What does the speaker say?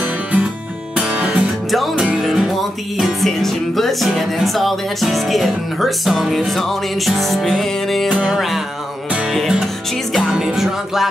Don't even want the attention, but yeah, that's all that she's getting. Her song is on and she's spinning around. Yeah, she's got me drunk like.